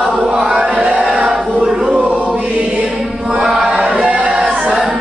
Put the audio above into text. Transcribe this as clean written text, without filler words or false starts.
على قلوبهم وعلى.